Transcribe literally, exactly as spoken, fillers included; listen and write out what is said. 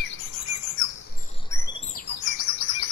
(no speech)